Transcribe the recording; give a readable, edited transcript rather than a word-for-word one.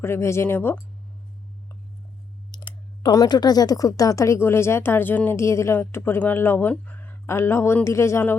করে ভেজে নেব। টমেটোটা যাতে খুব তাড়াতাড়ি গলে যায় তার জন্য দিয়ে দিলাম একটু পরিমাণ লবণ। আর লবণ দিলে জানো।